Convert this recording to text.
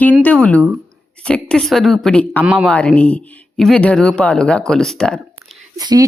హిందువులు శక్తి స్వరూపిణి అమ్మవారిని వివిధ రూపాలుగా కొలుస్తారు. శ్రీ.